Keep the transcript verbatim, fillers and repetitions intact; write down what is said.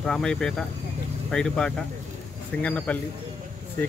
Ramayyapeta, Paidipaka, Singannapalli.